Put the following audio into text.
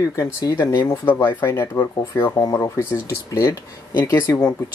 You can see the name of the Wi-Fi network of your home or office is displayed. In case you want to